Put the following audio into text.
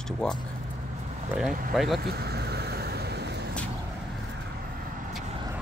To walk. Right, Lucky?